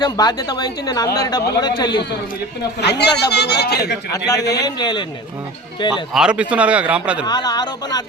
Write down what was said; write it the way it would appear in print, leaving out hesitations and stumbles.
బాధ్యత వహించి నేను అందరి డబ్బులు కూడా చెల్లించాను. అందరి డబ్బులు కూడా చెల్లించాను. అట్లాంటిది ఏం చేయలేదు నేను, చేయలేదు. ఆరోపిస్తున్నారుగా గ్రామ ప్రజలు. వాళ్ళ ఆరోపణ.